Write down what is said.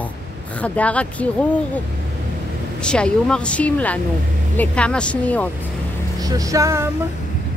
חדר הקירור, כשהיו מרשים לנו לכמה שניות. ששם.